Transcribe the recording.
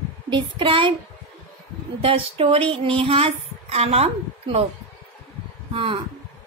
Describe the story Neha's Alarm Clock. હા.